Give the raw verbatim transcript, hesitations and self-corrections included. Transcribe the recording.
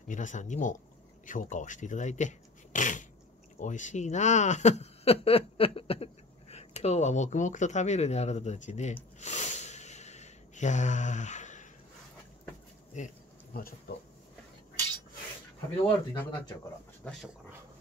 皆さんにも評価をしていただいて、美味しいなぁ。今日は黙々と食べるね、あなたたちね。いやー。ね、まあちょっと、食べ終わるといなくなっちゃうから、ちょっと出しちゃおうかな。